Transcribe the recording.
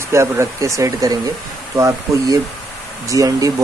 इस पर आप रख के सेट करेंगे तो आपको ये GND।